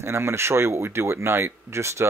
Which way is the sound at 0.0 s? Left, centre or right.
Right.